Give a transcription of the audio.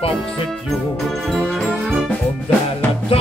Paksit juu. On täällä.